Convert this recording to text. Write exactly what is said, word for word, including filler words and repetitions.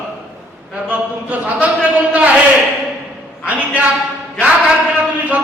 तर मग तुमचं स्वातंत्र्य कोणतं आहे? आणि त्या ज्या तारखेला तुम्ही.